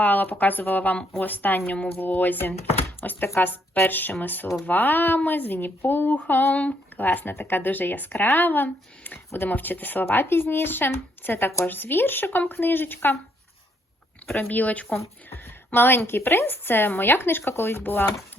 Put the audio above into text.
Показувала вам у останньому влозі. Ось така з першими словами, з Вінні-Пухом. Класна, така дуже яскрава. Будемо вчити слова пізніше. Це також з віршиком книжечка про білочку. "Маленький принц" — це моя книжка колись була.